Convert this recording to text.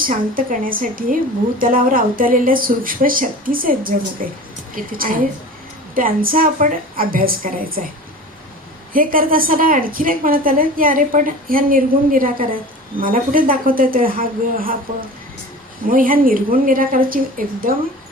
शांत करण्यासाठी भूतलावर अवतरलेल्या सूक्ष्म शक्तीच आहेत जणू काही. किती छान. आणि त्यांचा आपण अभ्यास करायचा आहे. हे करत असताना आणखीन एक मनात आलं की अरे, पण ह्या निर्गुण निराकार आहेत, मला कुठे दाखवता येतोय हा ग हा प. मग ह्या निर्गुण निराकाराची एकदम.